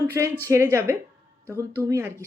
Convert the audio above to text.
Train ছেড়ে যাবে তখন তুমি আর কি।